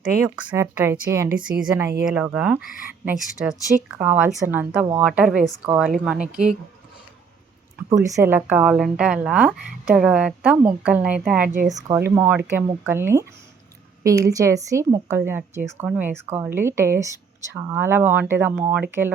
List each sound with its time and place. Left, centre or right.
0.0 s speech: centre
2.6 s speech: left
3.0 s speech: centre
7.9 s speech: centre